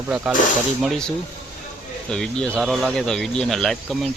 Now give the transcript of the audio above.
આપણે કાલે ફરી મળીશું. તો વિડીયો સારો લાગે તો વિડીયોને લાઈક, કમેન્ટ.